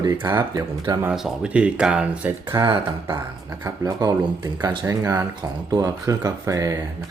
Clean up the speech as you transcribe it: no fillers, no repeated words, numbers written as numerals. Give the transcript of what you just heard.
สวัสดีครับ เดี๋ยวผมจะมาสอนวิธีการเซตค่าต่างๆนะครับ แล้วก็รวมถึงการใช้งานของตัวเครื่องกาแฟนะ